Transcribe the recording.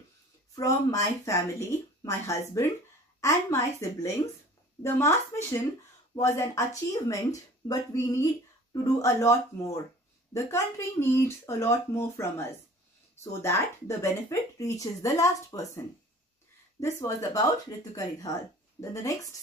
From my family, my husband and my siblings. The Mars mission was an achievement, but we need to do a lot more. The country needs a lot more from us so that the benefit reaches the last person. This was about Ritu Karidhal. Then the next